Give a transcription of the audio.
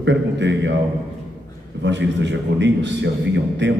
Perguntei ao evangelista Jeconias se havia um tema.